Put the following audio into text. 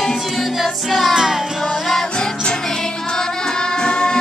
To the sky, Lord, I lift your name on high.